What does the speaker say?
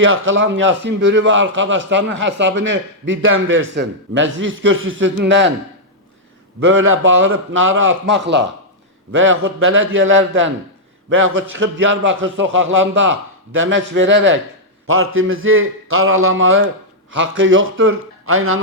Yakılan Yasin Börü ve arkadaşlarının hesabını birden versin. Meclis kürsüsünden böyle bağırıp nara atmakla veyahut belediyelerden veyahut çıkıp Diyarbakır sokaklarında demeç vererek partimizi karalamayı hakkı yoktur. Aynen.